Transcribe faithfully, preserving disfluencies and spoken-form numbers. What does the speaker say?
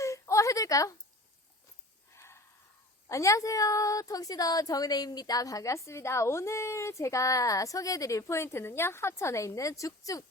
어, 해드릴까요? 안녕하세요. 통신원 정은혜입니다. 반갑습니다. 오늘 제가 소개해드릴 포인트는요, 합천에 있는 죽죽.